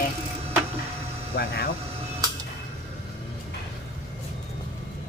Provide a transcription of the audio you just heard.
Hoàn hảo.